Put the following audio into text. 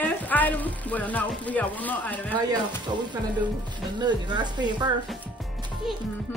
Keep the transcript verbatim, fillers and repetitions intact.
Last item. Well, no, we got one more item. Oh yeah, so we finna do the nuggets. I spin first. Mm-hmm.